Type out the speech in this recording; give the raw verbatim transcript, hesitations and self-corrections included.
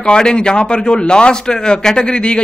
According जहां पर जो लास्ट कैटेगरी दी गई।